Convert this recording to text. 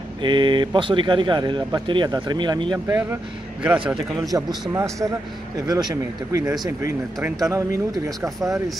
E posso ricaricare la batteria da 3000 mAh grazie alla tecnologia Boostmaster velocemente, quindi ad esempio in 39 minuti riesco a fare il